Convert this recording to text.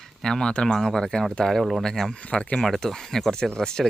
ഞാൻ മാത്രം മാങ്ങ പറിക്കാൻ അവിടെ താഴെ ഉള്ളതുകൊണ്ട് ഞാൻ പറിക്കാൻ മടുത്തു. ഞാൻ കുറച്ച് റെസ്റ്റ്.